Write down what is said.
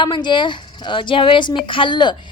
म्हणजे ज्यावेळेस मी खाल्लं.